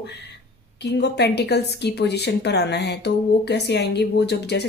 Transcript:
King of pentacles की position पर आना है। तो वो कैसे आएंगे, वो जब जैसे